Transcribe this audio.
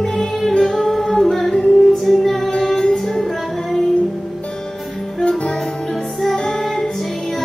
ไม่รู้ว่ามันจะนานเท่าไร เพราะมันดูแสนจะย